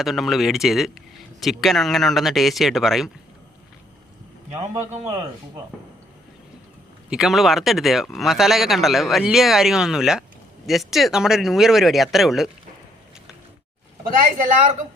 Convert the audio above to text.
അതുകൊണ്ട് നമ്മൾ മേടിച്ചത്. ചിക്കൻ അങ്ങനെ ഉണ്ടെന്ന് ടേസ്റ്റ് ആയിട്ട് പറയും. ചിക്കൻ നമ്മൾ വറുത്തെടുത്തേ, മസാലയൊക്കെ കണ്ടല്ലോ, വലിയ കാര്യങ്ങളൊന്നുമില്ല. ജസ്റ്റ് നമ്മുടെ ഒരു ന്യൂ ഇയർ പരിപാടി അത്രേ ഉള്ളൂ. അപ്പോൾ ഗൈസ്, എല്ലാവർക്കും.